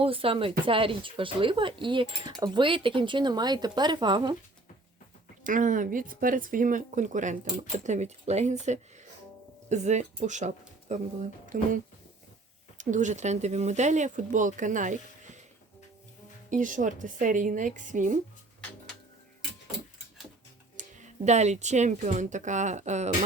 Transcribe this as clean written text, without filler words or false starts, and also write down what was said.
Саме ця річ важлива, і ви таким чином маєте перевагу перед своїми конкурентами. От навіть легінси з пушап там були. Тому дуже трендові моделі, футболка Nike і шорти серії Nike Swim. Далі Champion, така.